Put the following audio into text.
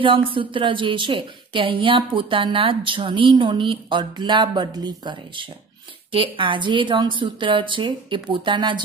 રંગસૂત્ર જે છે કે અહીંયા પોતાના જનીનોની અદલા બદલી કરે છે, કે આ જે રંગસૂત્ર છે એ પોતાના